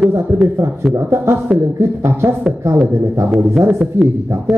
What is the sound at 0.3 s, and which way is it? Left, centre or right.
Speech, right.